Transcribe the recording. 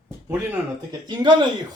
우리는 어떻게 인간의